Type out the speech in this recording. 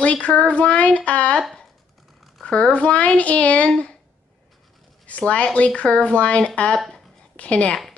Curved line up, curved line in, slightly curved line up, connect.